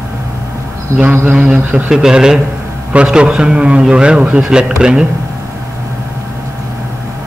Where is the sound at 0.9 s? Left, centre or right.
Right.